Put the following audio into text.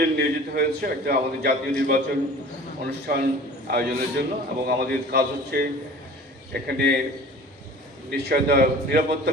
নিয়োজিত হয়েছে একটা আমাদের জাতীয় নির্বাচন অনুষ্ঠান আয়োজনের জন্য এবং আমাদের কাজ হচ্ছে এখানে নিশ্চয়তা, নিরাপত্তা।